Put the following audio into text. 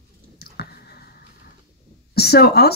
So